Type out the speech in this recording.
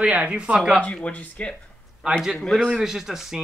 Yeah, if you fuck up, what'd you skip? I just literally there's just a scene.